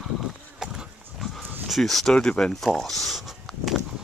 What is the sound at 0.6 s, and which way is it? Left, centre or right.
Pig, centre.